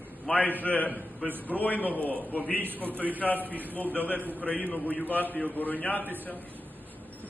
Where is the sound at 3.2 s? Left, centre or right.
Centre.